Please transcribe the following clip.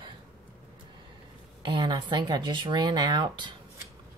And I think I just ran out.